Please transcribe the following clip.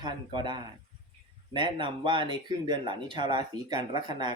ท่านก็ได้ แนะนำว่าในครึ่งเดือนหลังนี้ชาวราศีกันลัคนา